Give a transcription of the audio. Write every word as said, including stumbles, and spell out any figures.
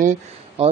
हैं। और।